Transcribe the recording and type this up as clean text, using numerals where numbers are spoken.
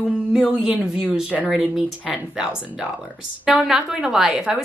Million views generated me $10,000. Now, I'm not going to lie, if I was